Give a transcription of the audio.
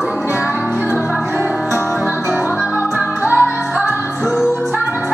And I'd kill if I could. I'm not the one that broke my mother's heart. Two time.